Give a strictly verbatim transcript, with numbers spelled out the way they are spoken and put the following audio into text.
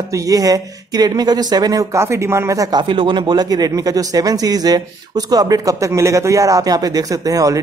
तो ये है कि Redmi का जो सेवन है वो काफी डिमांड में था। काफी लोगों ने बोला कि Redmi का जो सेवन सीरीज है उसको अपडेट कब तक मिलेगा। तो यार आप यहाँ पे देख सकते हैं ऑलरेडी।